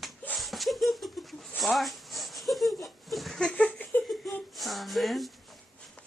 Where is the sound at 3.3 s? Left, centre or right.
Centre.